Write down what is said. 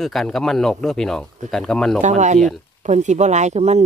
คือกันกับมันนกเด้อพี่น้อง คือกันกับมันนก แต่ว่า มันเทียน อันนี้เพิ่นสิบ่หลายคือมัน